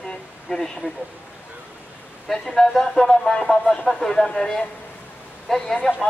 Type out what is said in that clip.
Girişimidir. Seçimlerden sonra normallaşma söylemleri ve yeni